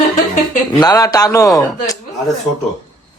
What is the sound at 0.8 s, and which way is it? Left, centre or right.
A man's voice, centre.